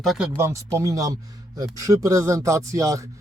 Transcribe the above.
Tak jak Wam wspominam przy prezentacjach.